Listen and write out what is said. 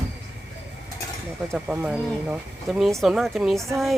แล้วก็จะประมาณนี้เนาะจะมีส่วนมากจะมีไส้